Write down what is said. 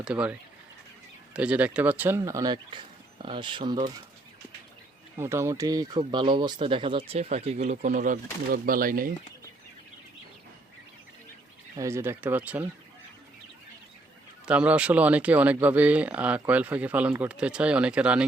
হতে পারে। তো এই যে দেখতে পাচ্ছেন অনেক সুন্দর, মোটামুটি খুব ভালো অবস্থায় দেখা যাচ্ছে পাখিগুলো, কোনো রোগবালাই নেই। এই যে দেখতে পাচ্ছেন। তো আমরা আসলে অনেকে অনেকভাবে কয়েল পাখি পালন করতে চাই, অনেকে রানিং।